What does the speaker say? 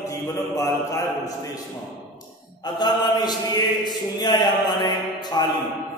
जीवनम बालकाय रोचते स्म। अतः माने इसलिए, शून्यायाम माने खाली।